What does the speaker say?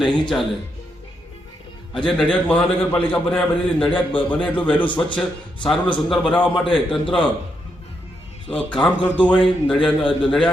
નહીં ચાલે. આજે નડિયાદ મહાનગરપાલિકા બનેલી નડિયાદ બને એટલું વહેલું સ્વચ્છ, સારું અને સુંદર બનાવવા માટે તંત્ર કામ કરતું હોય. નડિયાદ.